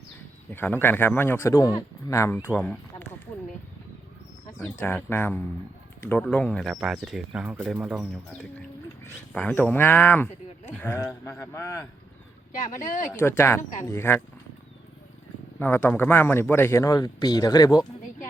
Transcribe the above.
นี่ขาวน้ำกันครับมายกสะดุ้งน้ำท่วม ตำข้าวปุ้นไหม หลังจากน้ำลดลงนี่แหละปลาจะถึกเนาะเราก็เลยมาลองยกถึกปลามันตกงาม สะเดือดเลย เออมาครับมา จ้ามาเด้อ จวดจ้าดดีครับน้องกระตอมก็มามื้อนี้บ่ได้เห็นว่าปีเดียวก็ได้บ่ ได้จ้า